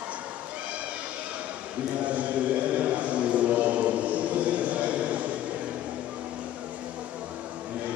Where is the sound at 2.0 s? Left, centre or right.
Right.